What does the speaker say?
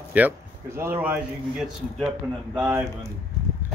Yep. Because otherwise you can get some dipping and diving.